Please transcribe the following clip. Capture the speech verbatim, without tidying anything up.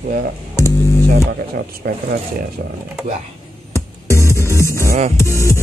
Ya, saya pakai satu speaker aja ya soalnya. Wah. Nah.